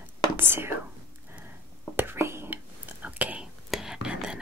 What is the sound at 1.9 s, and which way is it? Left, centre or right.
Whispering, right.